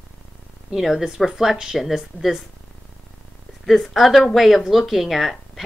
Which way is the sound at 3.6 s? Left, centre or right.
Centre.